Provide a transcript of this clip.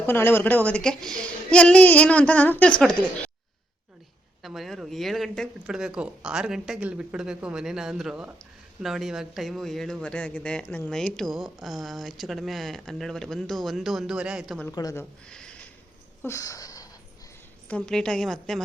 ನಾಳೆ ಹೊರಗಡೆ ಹೋಗೋದಕ್ಕೆ ಎಲ್ಲಿ ಏನು ಅಂತ ನಾನು ತಿಳಿಸ್ಕೊಡ್ತೀನಿ. ನೋಡಿ, ನಮ್ಮ ಮನೆಯವರು 7 ಗಂಟೆಗೆ ಬಿಟ್ಬಿಡಬೇಕು, 6 ಗಂಟೆಗೆ ಇಲ್ಲಿ ಬಿಟ್ಬಿಡಬೇಕು ಮನೇನ ಅಂದರು. ನೋಡಿ, ಇವಾಗ ಟೈಮು 7:30 ಆಗಿದೆ. ನಂಗೆ ನೈಟು ಹೆಚ್ಚು ಕಡಿಮೆ 12:30, 1, 1, 1:30 ಆಯಿತು ಮಲ್ಕೊಳ್ಳೋದು. ಕಂಪ್ಲೀಟಾಗಿ ಮತ್ತೆ.